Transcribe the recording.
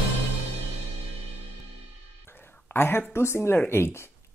I have two similar eggs.